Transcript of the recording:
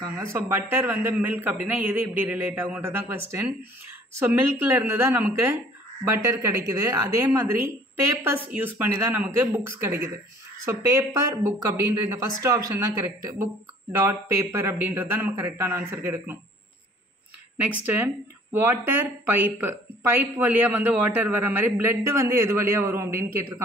So butter வந்து milk அப்படின்னா எது எப்படி ரிலேட் ஆகுன்றதான் கொஸ்டின். ஸோ மில்கில் இருந்து தான் நமக்கு பட்டர் கிடைக்குது. அதே மாதிரி பேப்பர்ஸ் யூஸ் பண்ணி தான் நமக்கு புக்ஸ் கிடைக்குது. So paper book அப்படின்ற இந்த ஃபஸ்ட் ஆப்ஷன் தான் correct. Book dot paper அப்படின்றது தான் நம்ம கரெக்டான ஆன்சருக்கு எடுக்கணும். Next water pipe, pipe வழியாக வந்து வாட்டர் வர மாதிரி பிளட்டு வந்து எது வழியாக வரும் அப்படின்னு கேட்டிருக்காங்க.